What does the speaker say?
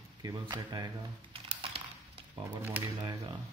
Cable set आएगा, power module आएगा।